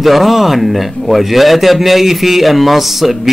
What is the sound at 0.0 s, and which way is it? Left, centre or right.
A man's voice, centre.